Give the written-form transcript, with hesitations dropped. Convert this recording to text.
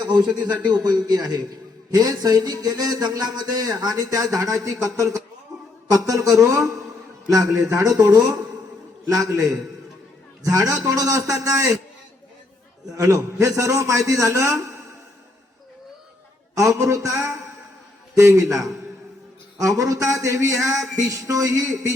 औषधीसाठी उपयोगी आहे. हे सैनिक गेले जंगलामध्ये आणि त्या झाडाची कत्तल कत्तल करू लागले, झाडं तोडू लागले. झाडं तोडत असताना, हॅलो, हे सर्व माहिती झालं अमृता देवीला. अमृता देवी ह्या बिष्णोई.